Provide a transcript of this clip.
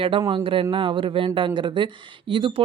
இடம் வாங்குறேன்னா அவர் வேண்டாங்கிறது, இது.